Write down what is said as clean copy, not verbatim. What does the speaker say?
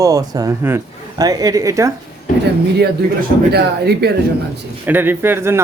ও আচ্ছা, হ্যাঁ। আর এটা? এটা মিডিয়া দুইটা, এটা রিপেয়ারের জন্য আনছি। এটা রিপেয়ারের জন্য।